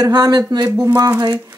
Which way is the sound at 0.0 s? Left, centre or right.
Right.